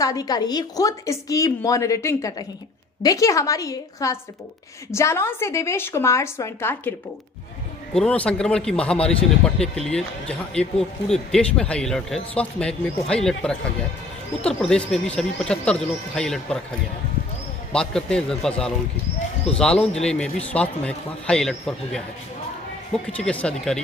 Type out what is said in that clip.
अधिकारी खुद इसकी मॉनिटरिंग कर रहे हैं। देखिए हमारी ये खास रिपोर्ट। जालौन से देवेश कुमार स्वर्णकार की रिपोर्ट। कोरोना संक्रमण की महामारी से निपटने के लिए जहां एक ओर पूरे देश में हाई अलर्ट है, स्वास्थ्य महकमे को हाई अलर्ट पर रखा गया है, उत्तर प्रदेश में भी सभी 75 जिलों को हाई अलर्ट पर रखा गया है। बात करते हैं जनपद जालौन की, तो जालौन जिले में भी स्वास्थ्य महकमा हाई अलर्ट पर हो गया है। मुख्य चिकित्सा अधिकारी।